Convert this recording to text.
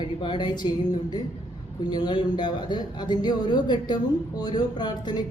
വഴിപാടായി ചെയ്യുന്നുണ്ട്. കുഞ്ഞുങ്ങൾ ഉണ്ടാവുക, അതിന്റെ ഓരോ ഘട്ടവും ഓരോ പ്രാർത്ഥന.